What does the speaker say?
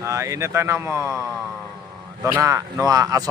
ᱤᱱᱟᱹ ᱛᱟᱭᱱᱚᱢ ᱫᱚ ᱱᱟᱦᱟᱜ ᱱᱚᱣᱟ ᱟᱥᱚᱨ᱾